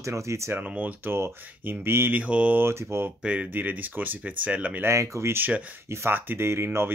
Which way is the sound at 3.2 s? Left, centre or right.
Centre.